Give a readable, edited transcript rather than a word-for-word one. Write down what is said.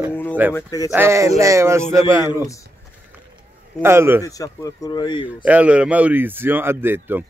Uno come te che leva sta mano. Allora, e allora Maurizio ha detto: